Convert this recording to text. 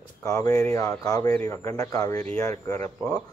காவேரி அகண்ட காவேரியாக இருக்கிறப்போ.